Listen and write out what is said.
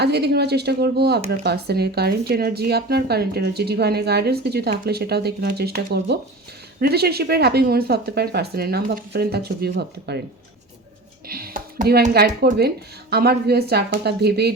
আজকে দেখে নেওয়ার চেষ্টা করব আপনার পার্সনের কারেন্ট এনার্জি, আপনার কারেন্ট এনার্জি, ডিভাইনের গাইডেন্স কিছু থাকলে সেটাও দেখে নেওয়ার চেষ্টা করব। রিলেশনশিপের হ্যাপি মোমেন্টস ভাবতে পারেন, পার্সনের নাম ভাবতে পারেন, তার ছবিও ভাবতে পারেন। ডিভাইন গাইড করবেন আমার ভিউয়ার্স যার কথা ভেবে।